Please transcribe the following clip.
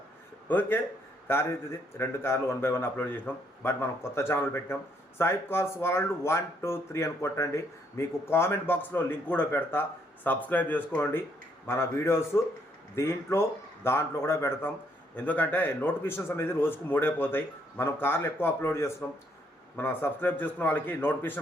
Okay, car ఇది రెండు కార్లు one by one upload చేసినాం. బట్ మనం కొత్త ఛానల్ పెట్టాం, సాయిబ్ కార్స్ వరల్డ్ 123 అని కొట్టండి. మీకు కామెంట్ బాక్స్లో లింక్ కూడా పెడతా, సబ్స్క్రైబ్ చేసుకోండి. మన వీడియోస్ దీంట్లో దాంట్లో కూడా పెడతాం. ఎందుకంటే నోటిఫికేషన్స్ అనేది రోజుకు మూడే పోతాయి. మనం కార్లు ఎక్కువ అప్లోడ్ చేస్తున్నాం. మనం సబ్స్క్రైబ్ చేసుకున్న వాళ్ళకి నోటిఫికేషన్.